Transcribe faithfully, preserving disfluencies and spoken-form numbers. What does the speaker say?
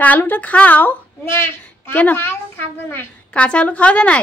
আলুটা খাও। না। কেন? আলু খাবো না। কাঁচা আলু খাওয়া যায় না?